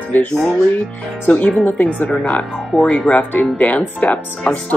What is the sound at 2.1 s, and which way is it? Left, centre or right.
Speech, left.